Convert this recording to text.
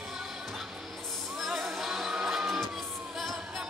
Rockin' this world, rockin' this love.